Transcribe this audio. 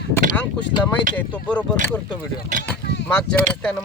अंकुशला माहिती आहे, तो बरोबर करतो व्हिडिओ. मागच्या वेळेस त्यानं.